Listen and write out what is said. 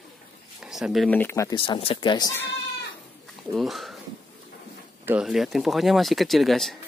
Sambil menikmati sunset guys. Tuh, liatin pohonnya masih kecil guys.